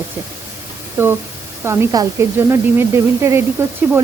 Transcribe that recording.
তো আমি কালকের জন্য ডিমের ডেভিলটা রেডি করছি।